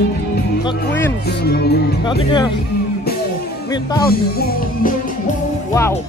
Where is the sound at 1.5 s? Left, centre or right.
Left.